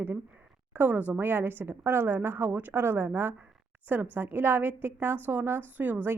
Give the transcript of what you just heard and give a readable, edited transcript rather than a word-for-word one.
Kavanozuma yerleştirdim. Aralarına havuç, aralarına sarımsak ilave ettikten sonra suyumuza.